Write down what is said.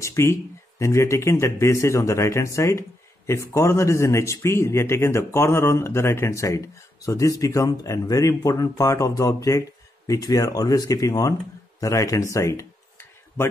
HP, then we are taking that base edge on the right hand side. If corner is in HP, we are taking the corner on the right hand side. So this becomes a very important part of the object which we are always keeping on the right hand side. But